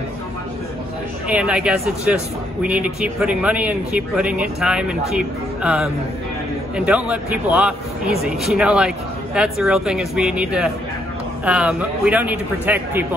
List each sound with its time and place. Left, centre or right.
1.3 s speech: centre
6.9 s speech: centre